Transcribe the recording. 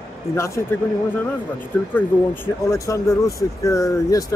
Inaczej tego nie można nazwać. Tylko i wyłącznie Aleksander Usyk jest.